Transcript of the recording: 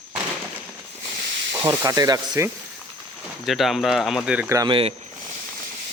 খড় কাটে রাখছে, যেটা আমরা আমাদের গ্রামে।